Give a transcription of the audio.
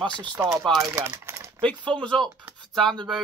Massive star buy again. Big thumbs up for Down the Road.